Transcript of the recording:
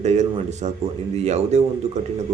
Dial ಮಾಡಿ ಸಾಕು, ನಿಮ್ದು ಯಾವುದೇ ಒಂದು ಕಠಿಣ.